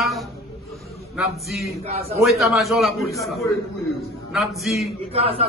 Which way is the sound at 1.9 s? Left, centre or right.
Right.